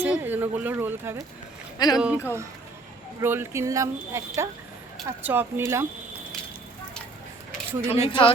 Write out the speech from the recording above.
এই জন্য বললো রোল খাবে। তো রোল কিনলাম একটা আর চপ নিলাম সুদিনের।